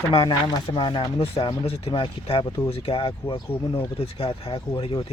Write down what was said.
Samānā mahāsamānā mānusā mānusuttamā, khiḍḍāpadūsikā āgū āgū manopadūsikā, athāgū harayo